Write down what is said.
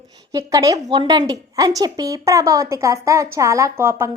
ఇక్కడే ఉండండి అని చెప్పి ప్రభావతి కాస్త చాలా కోపంగా.